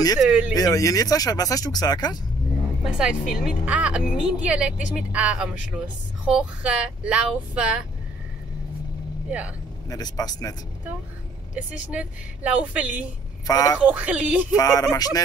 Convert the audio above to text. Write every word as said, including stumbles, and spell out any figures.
Jetzt, ja, jetzt hast, was hast du gesagt? Man sagt viel mit A. Mein Dialekt ist mit A am Schluss. Kochen, laufen. Ja. Nein, das passt nicht. Doch. Es ist nicht Laufeli Fahr- oder Kocheli. Fahren wir schnell.